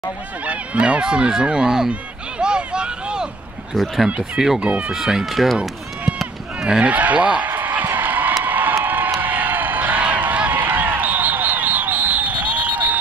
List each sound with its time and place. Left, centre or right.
0.5 s speech: right
3.7 s speech: centre
4.6 s speech: right
4.9 s speech: centre
6.6 s speech: right
6.9 s speech: right
7.4 s a sound: right
8.5 s crowd: right
10.0 s a sound: right
10.5 s basketball bounce: right